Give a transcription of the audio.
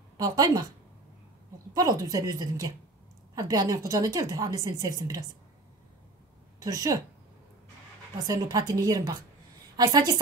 Bal kaymak. Kurban oldum, seni özledim, gel. Hadi bir annen kucağına gel de anne seni sevsin biraz. Turşu. Bak senin o patini yerim bak. Ay sanki.